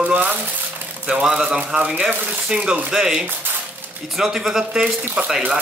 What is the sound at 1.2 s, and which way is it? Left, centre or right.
Speech, centre.